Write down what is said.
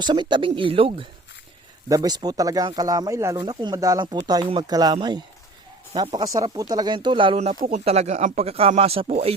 Sa may tabing ilog. The best po talaga ang kalamay, lalo na kung madalang po tayong magkalamay. Napakasarap po talaga ito, lalo na po kung talagang ang pagkakamasa po ay